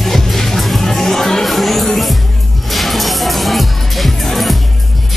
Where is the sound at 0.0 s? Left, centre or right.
Centre.